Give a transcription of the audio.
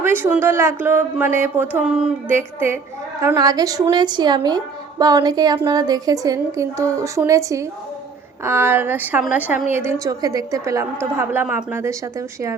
খুবই সুন্দর লাগলো মানে প্রথম দেখতে, কারণ আগে শুনেছি আমি বা অনেকেই আপনারা দেখেছেন, কিন্তু শুনেছি আর সামনাসামনি এদিন চোখে দেখতে পেলাম, তো ভাবলাম আপনাদের সাথেও শেয়ার।